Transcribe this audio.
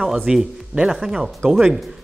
Ở gì? Đấy là khác nhau ở cấu hình.